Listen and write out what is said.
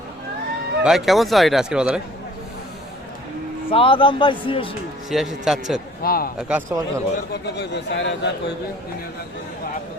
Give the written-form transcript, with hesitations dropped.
ভাই, কেমন চাই এটা আজকের বাজারে? চা দাম ভাই 86। 86 চাচ্ছেন? হ্যাঁ। আর কাস্টমার কেমন বলে? কত কইবে? 4000 কইবে, 3000 কইবে।